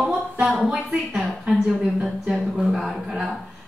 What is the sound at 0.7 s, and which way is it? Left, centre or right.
A woman's voice, centre.